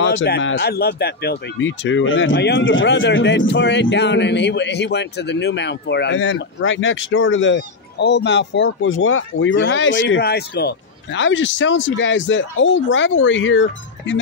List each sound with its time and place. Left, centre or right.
0.0 s speech: left